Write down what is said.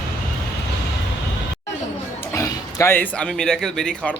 Guys, আমি miracle বেরি খাওয়ার।